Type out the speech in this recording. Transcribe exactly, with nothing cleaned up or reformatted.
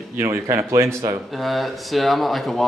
You know, your kind of playing style. Uh, so I'm like a